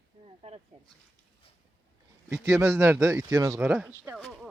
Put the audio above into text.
Ha, kara servi. İt yemez nerede? İt yemez kara. İşte o.